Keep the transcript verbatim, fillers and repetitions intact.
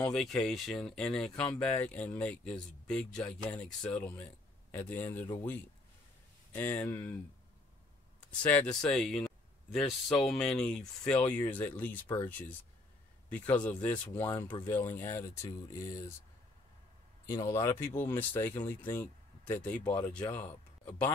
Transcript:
On vacation and then come back and make this big gigantic settlement at the end of the week. And sad to say, you know, there's so many failures at lease purchase because of this one prevailing attitude is, you know, a lot of people mistakenly think that they bought a job. Buying